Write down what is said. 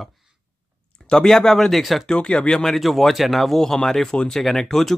तो अभी आप यहाँ पर देख सकते हो कि अभी हमारी जो वॉच है ना वो हमारे फ़ोन से कनेक्ट हो चुकी।